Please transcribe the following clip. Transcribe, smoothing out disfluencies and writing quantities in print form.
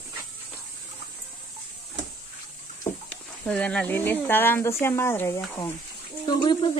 Oigan, la Lili está dándose a madre ya con...